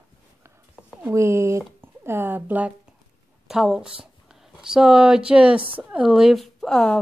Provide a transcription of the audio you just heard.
with black towels. So just leave.